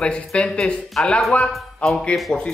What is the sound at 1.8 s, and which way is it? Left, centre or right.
Speech, left.